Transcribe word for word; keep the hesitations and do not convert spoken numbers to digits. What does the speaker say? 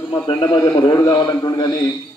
మా పెండమాదేమో రోడ్డు కావాలంటుండు కానీ.